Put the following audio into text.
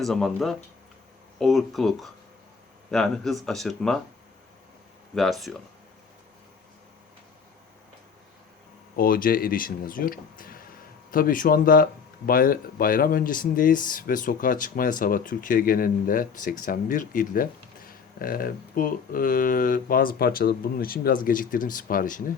Zamanda overclock, yani hız aşırtma versiyonu. OC Edition yazıyor. Tabii şu anda bayram öncesindeyiz ve sokağa çıkma yasağı var Türkiye genelinde 81 ilde. Bu bazı parçalar bunun için biraz geciktirdim siparişini.